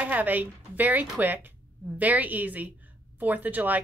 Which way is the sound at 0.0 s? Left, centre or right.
Right.